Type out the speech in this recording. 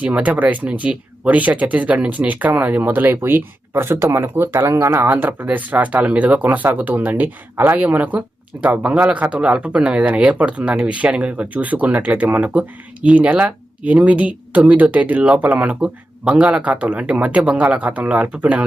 మధ్యప్రదేశ్ నుంచి, ఒడిశా, ఛత్తీస్గఢ్ నుంచి నిష్క్రమణ అనేది మొదలైపోయి ప్రస్తుతం మనకు తెలంగాణ, ఆంధ్రప్రదేశ్ రాష్ట్రాల మీదుగా కొనసాగుతూ ఉందండి. అలాగే మనకు ఇంకా బంగాళాఖాతంలో అల్పపీడనం ఏదైనా ఏర్పడుతుందనే విషయాన్ని కనుక చూసుకున్నట్లయితే మనకు ఈ నెల 8, 9 తేదీల లోపల మనకు బంగాళాఖాతంలో అంటే మధ్య బంగాళాఖాతంలో అల్పపీడనం.